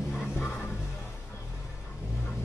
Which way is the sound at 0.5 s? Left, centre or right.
Left.